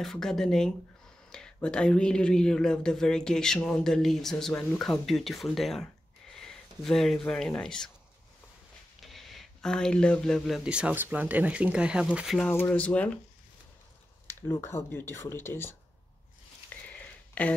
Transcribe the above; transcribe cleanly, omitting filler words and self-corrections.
I forgot the name, but I really, really love the variegation on the leaves as well. Look how beautiful they are. Very, very nice. I love, love, love this houseplant, and I think I have a flower as well. Look how beautiful it is.